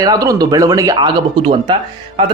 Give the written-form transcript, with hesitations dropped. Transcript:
ಏನಾದರೂ ಒಂದು ಬೆಳವಣಿಗೆ ಆಗಬಹುದು ಅಂತ. ಆದರೆ.